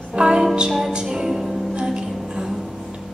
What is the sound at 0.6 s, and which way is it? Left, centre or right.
Music, centre.